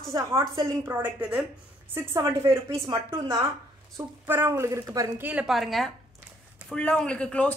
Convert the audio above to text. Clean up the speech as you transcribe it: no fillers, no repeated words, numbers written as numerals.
Hot selling product இது. 675 rupees மட்டும்தான். சூப்பராக உங்களுக்கு இருக்குது பாருங்கள். கீழே பாருங்கள், ஃபுல்லாக உங்களுக்கு க்ளோஸ்.